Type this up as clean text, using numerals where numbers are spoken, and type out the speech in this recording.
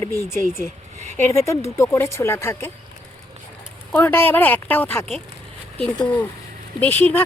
বীজ, এই যে এর ভেতর দুটো করে ছোলা থাকে, কোনোটায় আবার একটাও থাকে, কিন্তু বেশিরভাগ।